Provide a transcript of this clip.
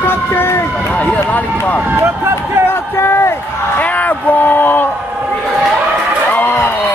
Cupcake! Nah, he a lollipop. You're a cupcake! Cupcake! Air ball! Oh.